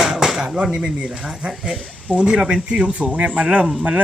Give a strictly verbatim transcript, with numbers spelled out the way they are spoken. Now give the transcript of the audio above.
โอกาสร่อนนี้ไม่มีแล้วฮะถ้าเอ่อปูนที่เราเป็นที่สูงๆเนี่ยมันเริ่มมันเริ่ม